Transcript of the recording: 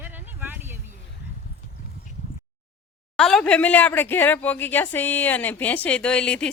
હાલો family, આપણે ઘેરે પોગી ગયા છે અને ભેંસે દોઈ લીધી.